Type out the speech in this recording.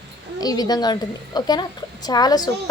ఈ విధంగా ఉంటుంది. ఓకేనా? చాలా సూపర్.